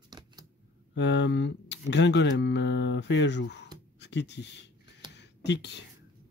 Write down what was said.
Gringolem, Feuillajou, Skitty, Tic.